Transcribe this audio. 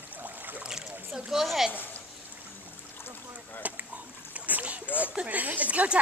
So go ahead. Go for it. It's go time.